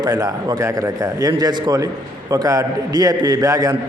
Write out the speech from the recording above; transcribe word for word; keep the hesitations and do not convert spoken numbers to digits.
రూపాయల ఒక ఎకరాక ఏం చేసుకోవాలి? ఒక డిఏపి బ్యాగ్ ఎంత?